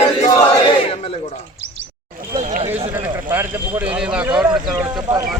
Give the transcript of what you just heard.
MLA కూడా. కనీసం నేను ఇక్కడ పేడ దెబ్బ కూడా గవర్నమెంట్ చెప్పు.